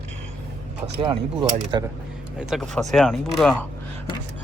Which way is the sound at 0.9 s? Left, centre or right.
Centre.